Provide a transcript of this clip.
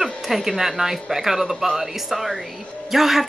Have taken that knife back out of the body, sorry. Y'all have